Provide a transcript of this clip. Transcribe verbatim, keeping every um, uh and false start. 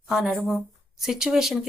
ఆ నడుము సిచ్యువేషన్కి.